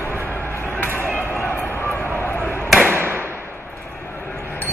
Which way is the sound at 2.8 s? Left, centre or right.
Right.